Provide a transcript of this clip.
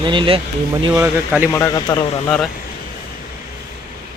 ಏನಿಲ್ಲ, ಈ ಮನಿ ಒಳಗೆ ಖಾಲಿ ಮಾಡಾಕತ್ತಾರ ಅವ್ರು ಅನ್ನಾರ.